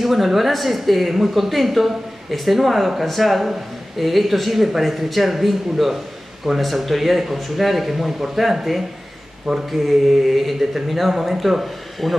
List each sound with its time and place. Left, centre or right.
0.0 s a woman's voice: centre